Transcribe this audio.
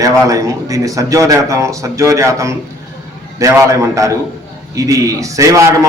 దేవాలయము. దీన్ని సద్యోజాతం దేవాలయం అంటారు. ఇది శైవాగమ